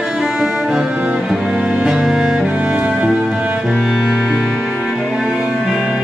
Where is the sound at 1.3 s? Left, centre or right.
Centre.